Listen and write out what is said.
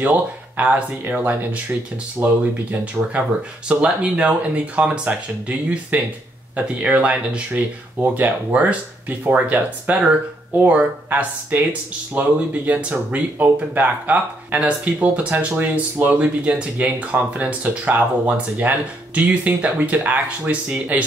As the airline industry can slowly begin to recover. So let me know in the comment section, do you think that the airline industry will get worse before it gets better, or as states slowly begin to reopen back up and as people potentially slowly begin to gain confidence to travel once again, do you think that we could actually see a